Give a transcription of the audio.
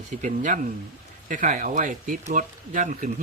สิเป็นยันต์คล้ายๆเอาไว้ติดรถยันต์ขึ้น